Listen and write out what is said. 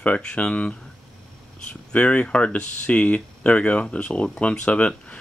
Infection. It's very hard to see. There we go. There's a little glimpse of it.